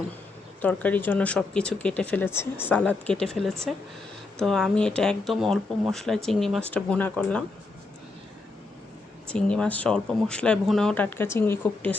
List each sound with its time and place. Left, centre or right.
0.6 s speech: centre
9.3 s speech: centre